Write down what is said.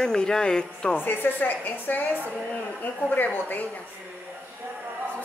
Mira esto. Sí, ese es un cubrebotellas.